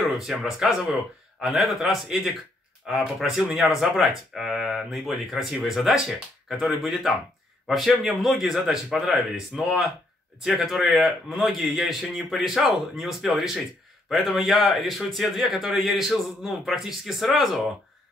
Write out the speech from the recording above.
Всем рассказываю. А на этот раз Эдик попросил меня разобрать наиболее красивые задачи, которые были там. Вообще мне многие задачи понравились, но те, которые многие я еще не порешал, не успел решить. Поэтому я решу те две, которые я решил, ну, практически сразу.